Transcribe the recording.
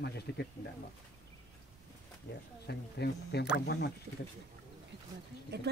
Maju sedikit, enggak, Mbak. Ya, yang perempuan maju sedikit.